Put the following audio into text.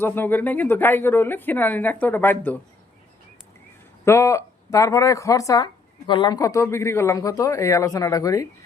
যত্ন করি না, কিন্তু গাই গরু হলে খিরানি রাখতে ওটা বাধ্য। তো তারপরে খরচা করলাম কত, বিক্রি করলাম কত, এই আলোচনাটা করি।